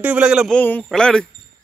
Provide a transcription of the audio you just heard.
யூடியூப்ல போகும் விளையாடு.